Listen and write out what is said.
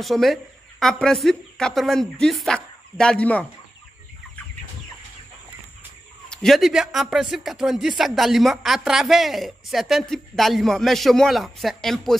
Consommer en principe 90 sacs d'aliments. Je dis bien en principe 90 sacs d'aliments à travers certains types d'aliments. Mais chez moi là, c'est impossible.